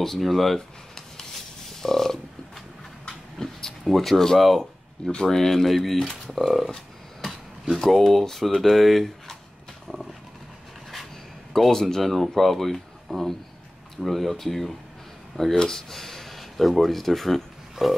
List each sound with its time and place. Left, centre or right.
0.0 s speech: centre
1.7 s a sound: centre
3.8 s speech: centre
11.5 s speech: centre